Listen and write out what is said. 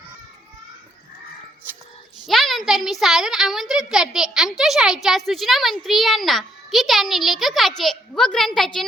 यानंतर मी सादर आमंत्रित करते आमच्या शाळेच्या सूचना मंत्री यांना की त्यांनी लेखकाचे व ग्रंथाचे.